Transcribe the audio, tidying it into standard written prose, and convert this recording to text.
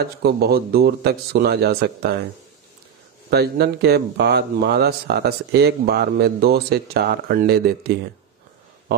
को बहुत दूर तक सुना जा सकता है। प्रजनन के बाद मादा सारस एक बार में 2 से 4 अंडे देती है।